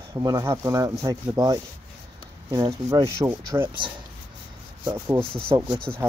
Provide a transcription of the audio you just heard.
And when I have gone out and taken the bike, you know, it's been very short trips, but of course the salt gritters have